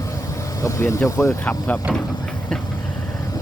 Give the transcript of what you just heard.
ก็เปลี่ยนโชเฟอร์ขับครับ